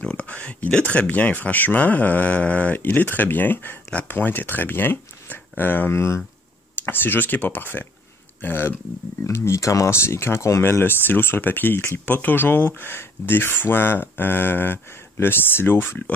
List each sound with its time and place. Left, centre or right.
0.3 s speech: left
5.9 s speech: left
6.9 s speech: left
9.2 s speech: left
12.2 s speech: left